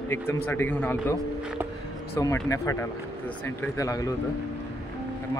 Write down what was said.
एक्झामसाठी घेऊन आलतो सोमाटण्या फाट्याला, त्याचं सेंटर इथं लागलं होतं. तर मग.